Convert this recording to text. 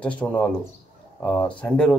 Interest ఉన్న వాళ్ళు Sunday రోజు.